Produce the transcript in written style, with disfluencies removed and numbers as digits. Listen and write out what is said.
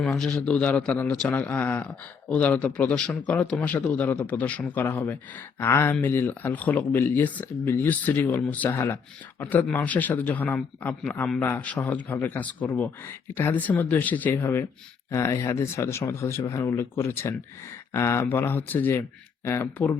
মানুষের সাথে উদারতার আলোচনা, উদারতা প্রদর্শন করো, তোমার সাথে উদারতা প্রদর্শন করা হবে। আমিল আল খুলুক বিল ইউসরি ওয়াল মুসাহালা, অর্থাৎ মানুষের সাথে যখন আমরা সহজভাবে কাজ করব। একটা হাদিসের মধ্যে এসেছে এইভাবে, এই হাদিস হয়তো সমাজ হাদিস এখানে উল্লেখ করেছেন। বলা হচ্ছে যে পূর্বে।